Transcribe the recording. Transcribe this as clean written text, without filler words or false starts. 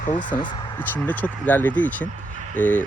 Kalırsanız içinde çok ilerlediği için.